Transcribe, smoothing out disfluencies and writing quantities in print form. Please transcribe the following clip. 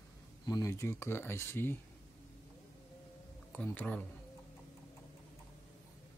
menuju ke IC kontrol.